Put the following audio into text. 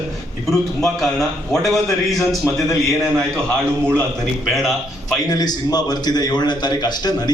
ಇಬ್ರು ತುಂಬಾ ಕಾರಣ. What ever the reasons, ಮಧ್ಯದಲ್ಲಿ ಏನೇನಾಯ್ತು, ಹಾಳು ಮೂಳು, ಅದು ನನಗೆ ಬೇಡ. ಫೈನಲಿ ಸಿನಿಮಾ ಬರ್ತಿದೆ 7ನೇ ತಾರೀಕು, ಅಷ್ಟೇ ನನಗೆ.